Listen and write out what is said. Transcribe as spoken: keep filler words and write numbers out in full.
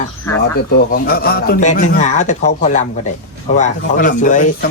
เอาแต่ตัวของ เอาเอาตัวนี้ แปดหนึ่งหาเอาแต่ของพอลำก็ได้ เพราะว่าของยายสวย